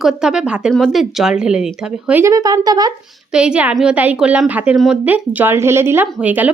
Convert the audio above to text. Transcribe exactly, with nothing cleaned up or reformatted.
করতে হবে, ভাতের মধ্যে জল ঢেলে দিতে হবে, হয়ে যাবে পান্তা ভাত। তো এই যে আমিও তাই করলাম, ভাতের মধ্যে জল ঢেলে দিলাম, হয়ে গেল।